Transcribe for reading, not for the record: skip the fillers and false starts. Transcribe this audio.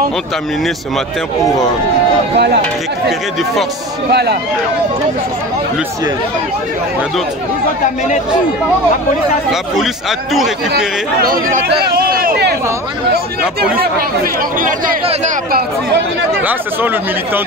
Ont amené ce matin pour récupérer des forces le siège. Il y a d'autres. Ils ont amené tout. La police a tout récupéré. La police a tout récupéré. Là, ce sont les militants.